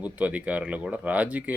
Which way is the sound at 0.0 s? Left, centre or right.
Centre.